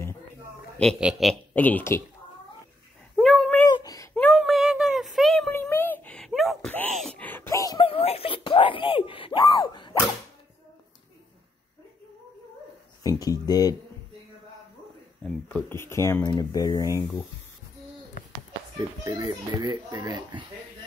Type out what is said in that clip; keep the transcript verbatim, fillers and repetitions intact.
Look at this kid. No, man. No, man. I got a family, man. No, please. Please, my wife is pregnant. No. I think he's dead. Let me put this camera in a better angle.